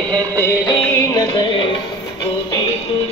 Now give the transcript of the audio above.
है तेरी नजर वो भी।